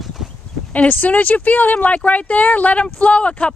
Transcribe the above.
And as soon as you feel him, like right there, let him flow a couple.